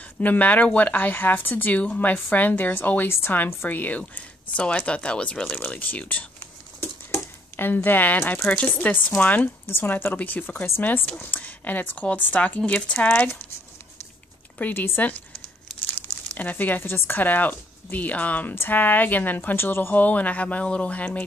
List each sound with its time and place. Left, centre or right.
0.2 s speech: left
5.6 s a sound: left
8.4 s speech: centre
9.7 s speech: left
14.6 s speech: left
16.3 s speech: left